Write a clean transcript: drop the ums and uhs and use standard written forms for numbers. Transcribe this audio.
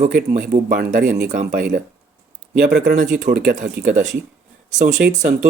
Advocate Mehboob बाणदार यांनी काम पाहिलं. या प्रकरणाची थोडक्यात हकीकत अशी: संशयित संतोष.